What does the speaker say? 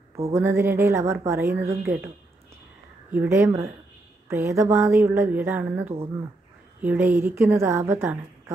പോകുന്നതിനിടയിൽ അവർ പറയുന്നതും കേട്ടു. ഇവിടെ പ്രേതബാധയുള്ള വീടാണെന്ന് തോന്നുന്നു. ഇവിടെ ഇരിക്കുന്നത് ആപത്താണ്.